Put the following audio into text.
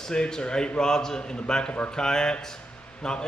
6 or 8 rods in the back of our kayaks. Not